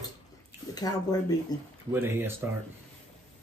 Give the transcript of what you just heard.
The cowboy beat me. With a head start.